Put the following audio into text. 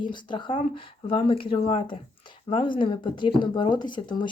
Страхам вами керувати. Вам з ними потрібно боротися, тому